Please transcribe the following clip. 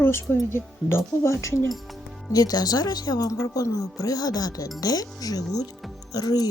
Розповіді. До побачення! Діти, а зараз я вам пропоную пригадати, де живуть риби.